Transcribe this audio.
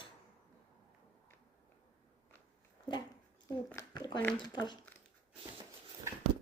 Да, прикольненький тоже.